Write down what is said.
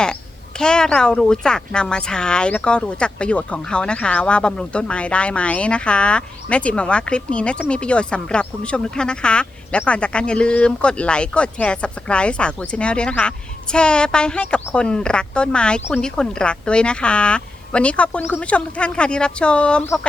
แค่เรารู้จักนำมาใช้แล้วก็รู้จักประโยชน์ของเขานะคะ ว่าบำรุงต้นไม้ได้ไหมนะคะ แม่จิ๋มหวังว่าคลิปนี้น่าจะมีประโยชน์สำหรับคุณผู้ชมทุกท่านนะคะ และก่อนจากกันอย่าลืมกดไลค์กดแชร์ Subscribe สาคู Channel ด้วยนะคะ แชร์ไปให้กับคนรักต้นไม้คุณที่คนรักด้วยนะคะ วันนี้ขอบคุณคุณผู้ชมทุกท่านค่ะที่รับชมพบกัน